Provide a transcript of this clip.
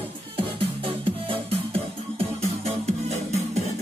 (no speech)